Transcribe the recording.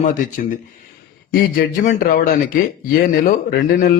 అనుమతి ఇచ్చింది. ఈ జడ్జిమెంట్ రావడానికి ఏ నెలో 2 నెలలు.